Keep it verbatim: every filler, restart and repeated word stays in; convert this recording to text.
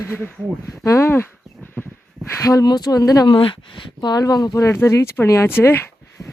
ஆ, almost வந்து நம்ம பால் வாங்க போகிற இடத்த ரீச் பண்ணியாச்சு.